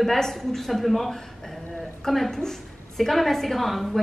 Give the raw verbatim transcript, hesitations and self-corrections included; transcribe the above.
Basse ou tout simplement euh, comme un pouf. C'est quand même assez grand, hein. Vous voyez.